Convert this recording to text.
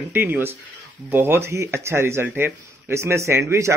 Continuous बहुत ही अच्छा result है। इसमें सैंडविच।